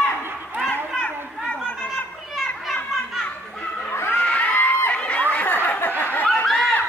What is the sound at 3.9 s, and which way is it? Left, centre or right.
Crowd, left.